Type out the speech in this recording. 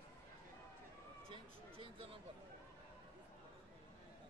Change the number.